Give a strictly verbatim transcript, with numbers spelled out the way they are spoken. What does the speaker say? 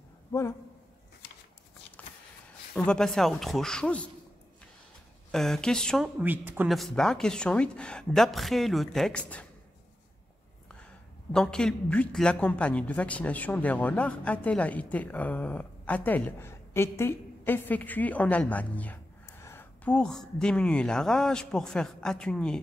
Voilà. On va passer à autre chose. Euh, question huit. كنا في سبعة. Question huit. D'après le texte, dans quel but la campagne de vaccination des renards a-t-elle été, euh, a-t-elle été effectuée en Allemagne? Pour diminuer la rage, pour faire atténuer.